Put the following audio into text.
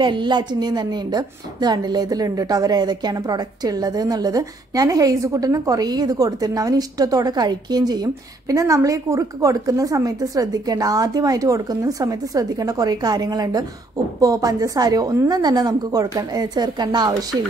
എല്ലാറ്റിന്റെയും തന്നെയുണ്ട്. ഇത് കണ്ടില്ലേ, ഇതിലുണ്ട് കേട്ടോ അവരേതൊക്കെയാണ് പ്രൊഡക്റ്റ് ഉള്ളത് എന്നുള്ളത്. ഞാൻ ഹെയ്സുകുട്ടന് കുറേ ഇത് കൊടുത്തിട്ടുണ്ട്, അവൻ ഇഷ്ടത്തോടെ കഴിക്കുകയും ചെയ്യും. പിന്നെ നമ്മൾ ഈ കുറുക്ക് കൊടുക്കുന്ന സമയത്ത് ശ്രദ്ധിക്കേണ്ട, ആദ്യമായിട്ട് കൊടുക്കുന്ന സമയത്ത് ശ്രദ്ധിക്കേണ്ട കുറേ കാര്യങ്ങളുണ്ട്. ഉപ്പോ പഞ്ചസാരയോ ഒന്നും തന്നെ നമുക്ക് ചേർക്കേണ്ട ആവശ്യമില്ല.